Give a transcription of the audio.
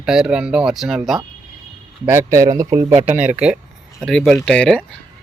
Tyre ரெண்டும் original தான். Back tyre வந்து ஃபுல் பட்டன் இருக்குது, ரீபல் டயரு.